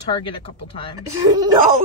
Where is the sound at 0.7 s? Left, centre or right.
Centre.